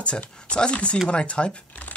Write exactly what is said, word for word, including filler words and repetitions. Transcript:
That's it. So as you can see, when I type,